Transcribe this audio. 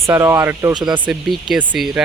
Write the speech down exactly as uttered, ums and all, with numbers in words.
এছাড়াও আরেকটা ওষুধ আছে বিকেসি।